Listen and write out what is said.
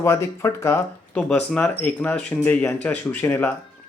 सर्वाधिक फटका तो बसणार एकनाथ शिंदे यांच्या शिवसेनेला.